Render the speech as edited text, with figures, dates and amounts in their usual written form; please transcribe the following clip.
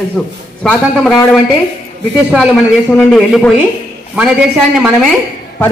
తెలుసు. స్వాతంత్రం రావడం అంటే బ్రిటిష్ వాళ్ళు మన దేశం నుండి వెళ్ళిపోయి మన దేశాన్ని మనమే.